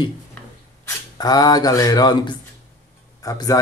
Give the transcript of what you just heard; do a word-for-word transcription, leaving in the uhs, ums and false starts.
Ah, galera, ó, não precisa...